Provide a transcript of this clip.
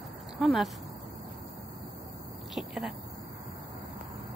Come on, love. Can't get up.